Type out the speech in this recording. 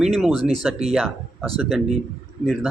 जमीन मोजणीसाठी या असं त्यांनी निर्धार.